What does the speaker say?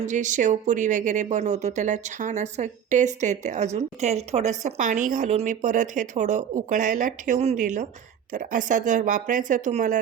जे शेवपुरी वगैरे बनवतो त्याला छान असं टेस्ट येते. अजून इथे थोडंसं पाणी घालून मी परत हे थोडं उकळायला ठेवून दिलं. तर असा जर वापरायचा तुम्हाला.